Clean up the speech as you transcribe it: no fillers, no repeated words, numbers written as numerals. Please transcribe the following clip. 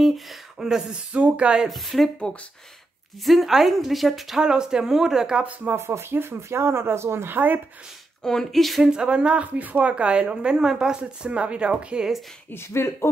Und das ist so geil. Flipbooks. Die sind eigentlich ja total aus der Mode. Da gab es mal vor 4, 5 Jahren oder so einen Hype. Und ich finde es aber nach wie vor geil. Und wenn mein Bastelzimmer wieder okay ist, ich will